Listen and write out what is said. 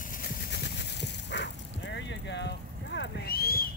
There you go. God, Matthew.